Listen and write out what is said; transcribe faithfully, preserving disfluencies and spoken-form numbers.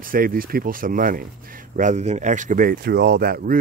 Save these people some money rather than excavate through all that root.